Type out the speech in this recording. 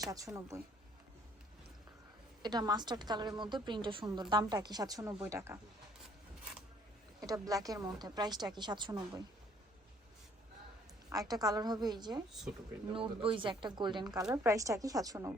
790। এটা মাস্টার্ড কালারের মধ্যে, প্রিন্টটা সুন্দর, দামটা কি 790 টাকা। এটা ব্ল্যাকের মধ্যে, প্রাইসটা কি 790। আরেকটা কালার হবে এই যে ছোট প্রিন্টের নুট বইজ একটা গোল্ডেন কালার, প্রাইসটা কি 790।